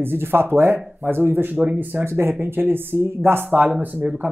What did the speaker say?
E de fato é, mas o investidor iniciante, de repente, ele se engastalha nesse meio do caminho.